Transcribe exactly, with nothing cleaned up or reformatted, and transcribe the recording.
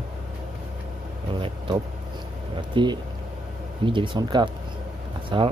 laptop, berarti ini jadi sound card asal.